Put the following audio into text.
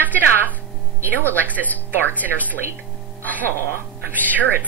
It off. You know Alexis farts in her sleep. Aw, I'm sure it's